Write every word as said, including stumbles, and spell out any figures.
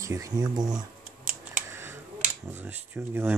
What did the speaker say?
Их не было. Застегиваем.